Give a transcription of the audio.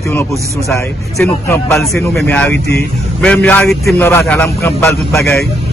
Yo nan pozisyon sa ye. Se nou k pran bal, se nou menm yo arete. Menm yo arete m nan batay la, m pran bal tout bagay.